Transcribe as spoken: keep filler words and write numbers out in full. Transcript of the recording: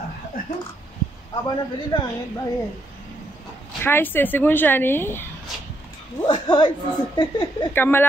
Abona vele ilanga ngeke bayeke. Hi sesi, kunjani? Hayi sisi. Gama.